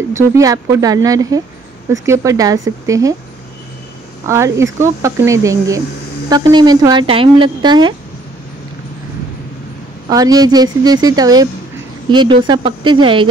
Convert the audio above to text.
जो भी आपको डालना रहे उसके ऊपर डाल सकते हैं और इसको पकने देंगे। पकने में थोड़ा टाइम लगता है और ये जैसे जैसे तवे ये डोसा पकते जाएगा।